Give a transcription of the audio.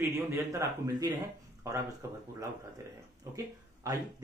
Video निरंतर आपको मिलती रहे और आप इसका भरपूर लाभ उठाते रहें। ओके, आइए।